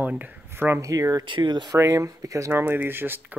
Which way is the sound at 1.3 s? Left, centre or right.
Right.